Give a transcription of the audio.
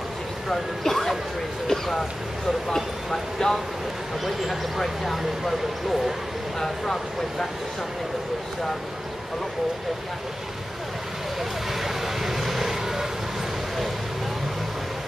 It had thrown into centuries of sort of like darkness, and when you had the breakdown in Roman law, France went back to something that was a lot more organic.